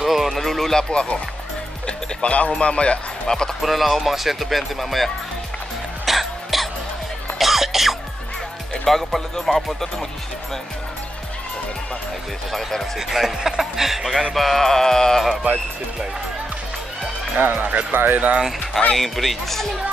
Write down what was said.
Pero nalulula po ako. Baka ako mamaya. Mapatakbo na lang ako mga 120 mamaya. Eh bago pala doon makapunta doon, mag-zipline. O ganun ba? Ay, di, sasakit tayo ng zipline. Magkano ba bayad sa zipline? Yan, nakita tayo ng hanging bridge.